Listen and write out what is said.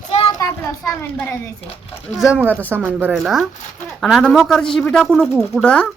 चल आता आपलं सामान भरायला जायचंय. जा मग आता सामान भरायला, हा? आणि आता मोकारची शिपी टाकू नको कुठं, हा?